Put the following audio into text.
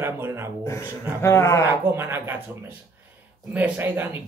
μωρέ, να βγω έξω, να βγω, ήθελα ακόμα να κάτσω μέσα. Μέσα ήταν η